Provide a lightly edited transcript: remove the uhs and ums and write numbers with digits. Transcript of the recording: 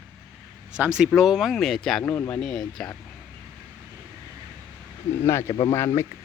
30 โลมั้งเนี่ย จากนู่นมาเนี่ยจาก น่าจะประมาณไม่